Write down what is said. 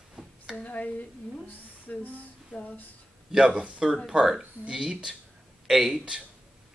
Then I use this last. Yeah, the third part. Eat, ate.